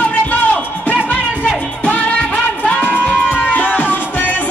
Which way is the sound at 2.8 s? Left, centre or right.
Left.